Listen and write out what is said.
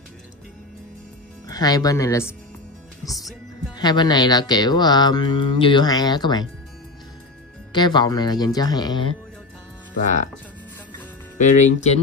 Hai bên này là kiểu vô 2A các bạn. Cái vòng này là dành cho 2A và bearing chính.